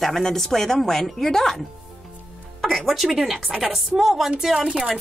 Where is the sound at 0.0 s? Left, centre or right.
Centre.